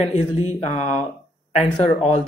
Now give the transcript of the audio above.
Can easily answer all.